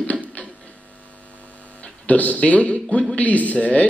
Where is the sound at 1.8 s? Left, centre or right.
Left.